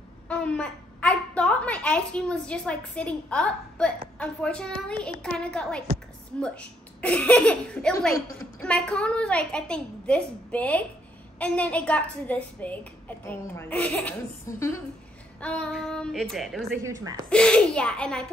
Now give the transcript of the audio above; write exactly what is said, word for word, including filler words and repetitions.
Um, my, I thought my ice cream was just like sitting up, but unfortunately it kinda got like smushed. It was like, my cone was like, I think this big, and then it got to this big, I think. Oh my goodness. Um, It did. It was a huge mess. Yeah, and I put